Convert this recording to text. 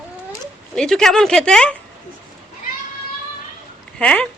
লিচু কেমন খেতে? হ্যাঁ।